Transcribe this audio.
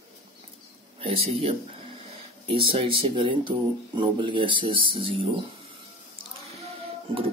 ऐसे ही अब इस साइड से करें तो noble gases 0, group.